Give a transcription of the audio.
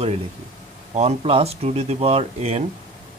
করে লিখি, 1 plus 2 to the power n।